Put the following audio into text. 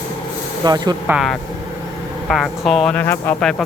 ก็ชุดปากคอนะครับ เอาไปประ